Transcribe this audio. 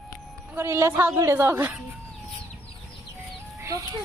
ইলে ছাও দূরে যাও।